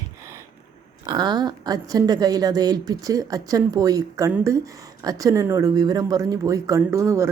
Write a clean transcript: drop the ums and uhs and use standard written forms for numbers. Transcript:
ആ അച്ഛന്റെ കയ്യിൽ അത് ഏൽപ്പിച്ച് അച്ഛൻ പോയി കണ്ട്, അച്ഛൻ എന്നോട് വിവരം പറഞ്ഞ് പോയി കണ്ടു എന്ന്.